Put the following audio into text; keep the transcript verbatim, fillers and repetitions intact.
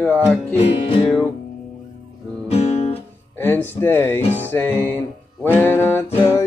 I keep you and stay sane when I tell.